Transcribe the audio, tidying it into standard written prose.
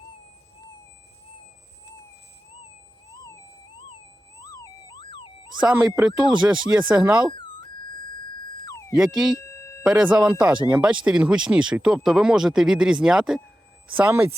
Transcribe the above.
Самий притул вже ж є сигнал, який перезавантаженням. Бачите, він гучніший. Тобто ви можете відрізняти саме.